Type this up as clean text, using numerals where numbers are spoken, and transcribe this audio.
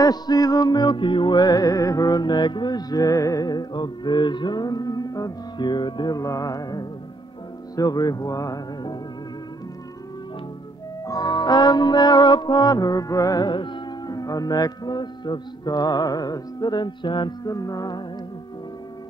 I see the Milky Way, her negligee, a vision of sheer delight, silvery white. And there upon her breast, a necklace of stars that enchants the night.